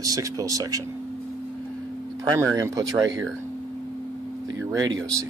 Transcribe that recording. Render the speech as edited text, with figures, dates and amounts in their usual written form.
The Sixpil section. The primary input's right here that your radio sees.